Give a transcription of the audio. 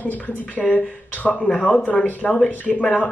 Nicht prinzipiell trockene Haut, sondern ich glaube, ich gebe meiner Haut